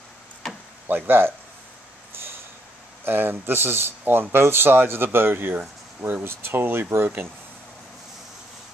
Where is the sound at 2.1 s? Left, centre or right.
Right.